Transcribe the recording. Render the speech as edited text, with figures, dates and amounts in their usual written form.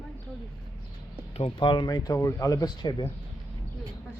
Tą palmę i tą, ale bez ciebie.